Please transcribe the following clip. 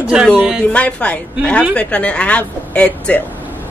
Google the MiFi. I have Petronet, I have Airtel.